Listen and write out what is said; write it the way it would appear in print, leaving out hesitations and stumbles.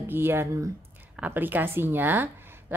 Bagian aplikasinya.